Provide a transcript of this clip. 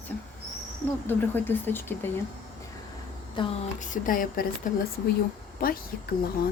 Ну, добре, хоч листочки дає. Так, сюди я переставила свою пахіклану.